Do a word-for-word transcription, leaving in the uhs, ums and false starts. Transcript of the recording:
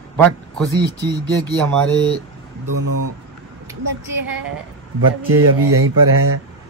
But खुशी इस चीज़ की कि हमारे दोनों बच्चे हैं बच्चे अभी यहीं पर हैं।